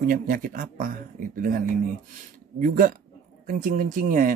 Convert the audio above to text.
Punya penyakit apa gitu dengan ini. Juga kencing-kencingnya.